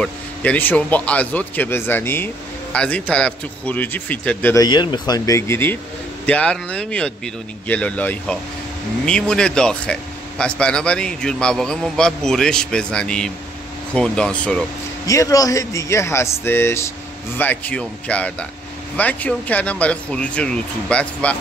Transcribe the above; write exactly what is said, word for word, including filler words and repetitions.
یعنی شما با ازوت که بزنید از این طرف تو خروجی فیلتر dryer می‌خواین بگیرید، در نمیاد بیرون، این گل و لای ها میمونه داخل. پس بنابراین اینجور مواقع ما باید برش بزنیم کندانسور رو. یه راه دیگه هستش، وکیوم کردن. وکیوم کردن برای خروج رطوبت و.